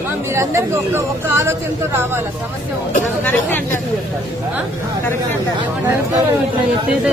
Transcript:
మీరందరికీ ఒక్క ఆలోచనతో రావాలా సమస్య ఉంది. కరెక్టే అంటారు. కరెక్టే అంటారు.